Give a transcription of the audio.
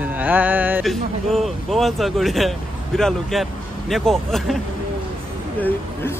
बवाल छ गोडी बिरालो क्याट नेको।